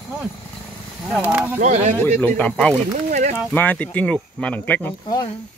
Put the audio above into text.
โอ้ยลงตามเป้านะ มาติดกิ้งลูกมาหนังแกล้กมั้ง